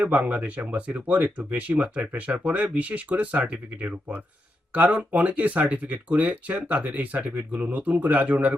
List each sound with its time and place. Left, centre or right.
0.0 s speech: right